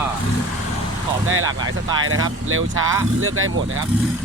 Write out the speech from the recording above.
ขอบได้หลากหลายสไตล์นะครับ เร็วช้าเลือกได้หมดนะครับ